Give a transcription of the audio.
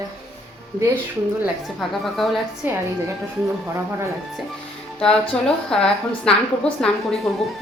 বেশ সুন্দর লাগছে, ফাঁকা ফাঁকাও লাগছে, আর এই জায়গাটা সুন্দর ভরা ভরা লাগছে। তা চলো এখন স্নান করব, স্নান করে করব।